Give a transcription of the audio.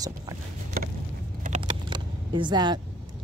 Is that